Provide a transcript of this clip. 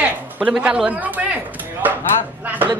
Pơ lơ mi cắt luôn. Hả? Pơ lơ.